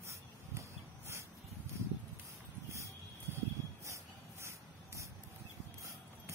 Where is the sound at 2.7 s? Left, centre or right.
Right.